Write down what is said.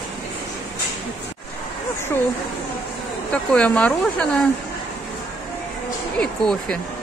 Ну что, такое мороженое и кофе.